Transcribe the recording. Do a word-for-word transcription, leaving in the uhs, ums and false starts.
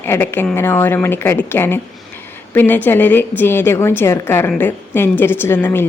ഇടയ്ക്ക് ഇങ്ങനെ ഓരോ മണി കടിക്കാൻ. പിന്നെ ചിലർ ജീരകവും ചേർക്കാറുണ്ട്, നെഞ്ചരിച്ചിലൊന്നും.